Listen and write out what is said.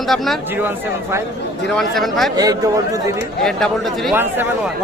আপনার? 0175 0175 8223 8223 171।